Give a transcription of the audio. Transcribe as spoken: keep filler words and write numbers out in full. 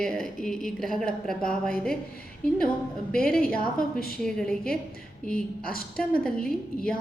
ಈ ಈ ಗ್ರಹಗಳ ಪ್ರಭಾವ ಇದೆ. ಇನ್ನು ಬೇರೆ ಯಾವ ವಿಷಯಗಳಿಗೆ ಈ ಅಷ್ಟಮದಲ್ಲಿ.